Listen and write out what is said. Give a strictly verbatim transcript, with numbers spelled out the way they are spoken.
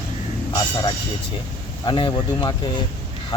આશા રાખીએ છીએ. અને વધુમાં કે.